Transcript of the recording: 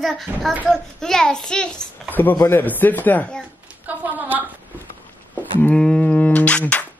Alltså, yes. Ska pappa läppstift? Ja. Kan få mamma. Mm.